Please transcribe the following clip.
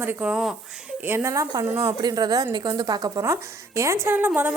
பராமரிக்கணும், என்னெல்லாம் பண்ணணும் அப்படின்றத இன்றைக்கி வந்து பார்க்க போகிறோம். என் சேனலில்.